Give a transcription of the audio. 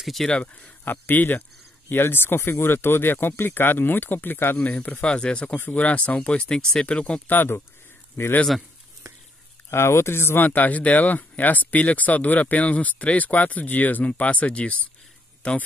Que tira a pilha e ela desconfigura toda e é complicado, muito complicado mesmo para fazer essa configuração, pois tem que ser pelo computador, beleza? A outra desvantagem dela é as pilhas, que só dura apenas uns 3, 4 dias, não passa disso. Então.